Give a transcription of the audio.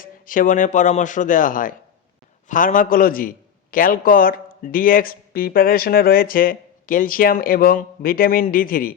সেবনের পরামর্শ দেওয়া হয়। ফার্মাকোলজি। ক্যালকর ডিএক্স প্রিপারেশনে রয়েছে ক্যালসিয়াম এবং ভিটামিন D3।